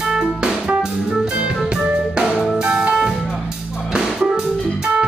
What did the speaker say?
(no speech)